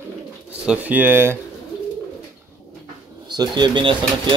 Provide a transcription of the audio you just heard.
Să fie bine, să nu fie.